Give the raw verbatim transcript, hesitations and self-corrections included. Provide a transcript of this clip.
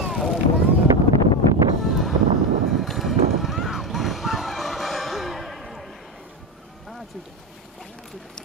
아, 진짜.